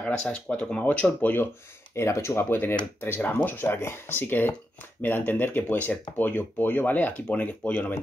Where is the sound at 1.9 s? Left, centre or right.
Left.